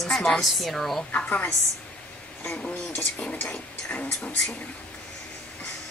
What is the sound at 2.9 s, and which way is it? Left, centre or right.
Speech, left.